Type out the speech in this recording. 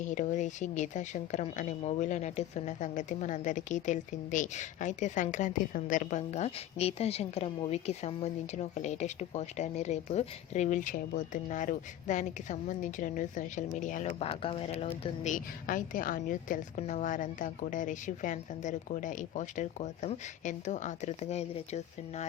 Hero Rishi Gita Shankaram అనే మూవీలో నటిస్తున్న సంగతి మనందరికీ తెలిసిందే. అయితే సంక్రాంతి సందర్భంగా గీతా శంకరం మూవీకి సంబంధించిన ఒక లేటెస్ట్ పోస్టర్ని రేపు రివీల్ చేయబోతున్నారు. దానికి సంబంధించిన న్యూస్ సోషల్ మీడియాలో బాగా వైరల్ అవుతుంది. అయితే ఆ న్యూస్ తెలుసుకున్న వారంతా కూడా, రిషి ఫ్యాన్స్ అందరూ కూడా ఈ పోస్టర్ కోసం ఎంతో ఆతృతగా ఎదురుచూస్తున్నారు.